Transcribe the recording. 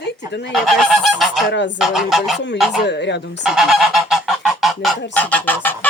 І до неї якась стара з зеленим кольцом лізе, рядом сидить. Не вдарся, будь ласка.